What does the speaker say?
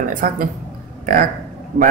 Lại phát nhé. Các.